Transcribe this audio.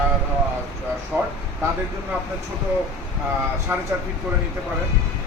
Short, তাদের জন্য আপনার ছোট 4.5 ফিট করে নিতে পারেন।